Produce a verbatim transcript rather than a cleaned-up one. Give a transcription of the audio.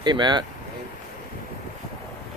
Hey, Matt.